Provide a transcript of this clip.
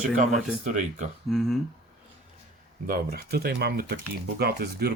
Ciekawa monety. Historyjka. Dobra, tutaj mamy taki bogaty zbiór.